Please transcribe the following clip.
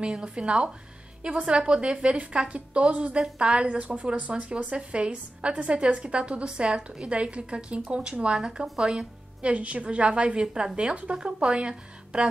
No final, e você vai poder verificar aqui todos os detalhes das configurações que você fez, para ter certeza que está tudo certo. E daí clica aqui em continuar na campanha e a gente já vai vir para dentro da campanha para